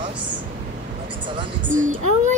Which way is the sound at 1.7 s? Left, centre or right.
Right.